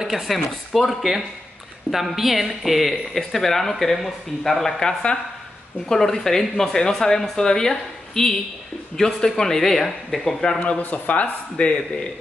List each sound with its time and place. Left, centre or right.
0.0 s speech: centre
10.8 s speech: left
11.5 s speech: centre